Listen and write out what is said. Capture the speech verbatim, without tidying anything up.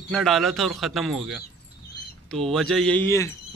इतना डाला था और ख़त्म हो गया। तो वजह यही है।